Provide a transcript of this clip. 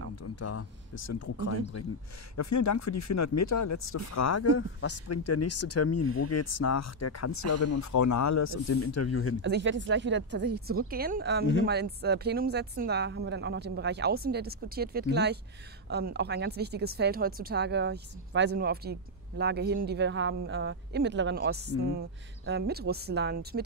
Und da ein bisschen Druck reinbringen. Ja, vielen Dank für die 400 Meter. Letzte Frage. Was bringt der nächste Termin? Wo geht's nach der Kanzlerin und Frau Nahles und dem Interview hin? Also ich werde jetzt gleich wieder tatsächlich zurückgehen, mich nochmal ins Plenum setzen. Da haben wir dann auch noch den Bereich Außen, der diskutiert wird gleich. Auch ein ganz wichtiges Feld heutzutage. Ich weise nur auf die Lage hin, die wir haben im Mittleren Osten, mit Russland, mit